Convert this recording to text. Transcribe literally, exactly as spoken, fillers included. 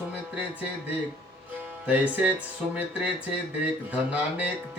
सुमित्रेचे देख तैसेच सुमित्रेचे देख धनानेक.